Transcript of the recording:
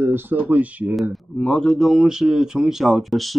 社会学。毛泽东是从小。